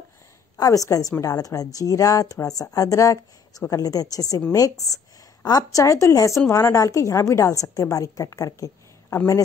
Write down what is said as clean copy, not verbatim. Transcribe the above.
अब इसका इसमें डाला थोड़ा जीरा, थोड़ा सा अदरक, इसको कर लेते हैं अच्छे से मिक्स। आप चाहे तो लहसुन वहां डाल के यहाँ भी डाल सकते हैं बारीक कट करके। अब मैंने।